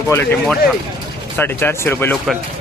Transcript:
Quality मोठा, 450 रुपये local.